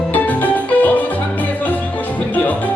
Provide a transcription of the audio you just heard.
너무 창피해서 지우고 싶은 기억.